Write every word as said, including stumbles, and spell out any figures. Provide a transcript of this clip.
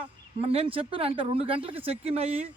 నేను చెప్పిన అంటే రెండు గంటలకి చెక్ ఇన్ అయ్యి.